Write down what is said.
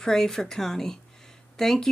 Pray for Connie. Thank you.